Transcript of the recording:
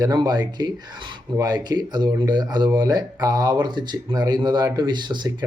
വായിക്കി. അതുകൊണ്ട് അതുപോലെ ആവർത്തിച്ച് നിറയുന്നതായിട്ട് വിശ്വസിക്കണം.